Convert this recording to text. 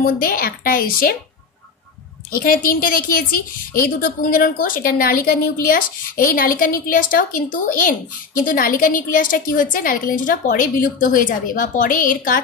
মধ্যে একটা এসে এখানে তিনটে দেখিয়েছি, এই দুটো পুংজনন কোষ, এটা নালিকা নিউক্লিয়াস, এই নালিকা নিউক্লিয়াসটাও কিন্তু এন, কিন্তু নালিকা নিউক্লিয়াসটা কি হচ্ছে, নালিকা নিউক্লিয়াসটা পরে বিলুপ্ত হয়ে যাবে বা পরে এর কাজ।